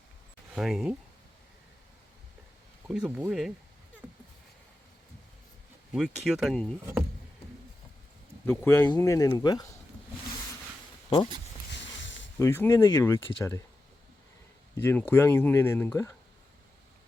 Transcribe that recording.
아이? 거기서 뭐해? 왜 기어다니니? 너 고양이 흉내 내는 거야? 어? 너 흉내 내기를 왜 이렇게 잘해? 이제는 고양이 흉내 내는 거야?